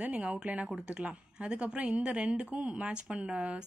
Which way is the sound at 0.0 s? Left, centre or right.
Right.